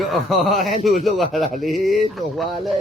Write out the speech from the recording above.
အဲ့လိုလုပ်ရတာလေတော့ဟာလဲ။